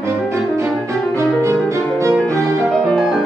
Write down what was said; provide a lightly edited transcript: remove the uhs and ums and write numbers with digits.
(no speech)